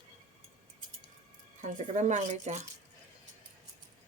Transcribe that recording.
หั่นใส่กะละมังเลยจ้ะ